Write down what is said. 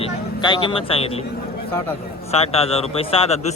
काय किंमत सांगितली? 60,000. 60,000 रुपये. साधा.